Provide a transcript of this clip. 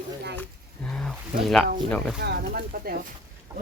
อ้าว นี่ละพี่น้องเอ้ย ค่าน้ำมันป้าแต๋ว